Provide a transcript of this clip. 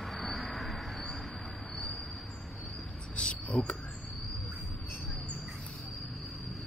It's a smoker.